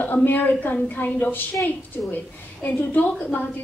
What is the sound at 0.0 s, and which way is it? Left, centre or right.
A woman's voice, left.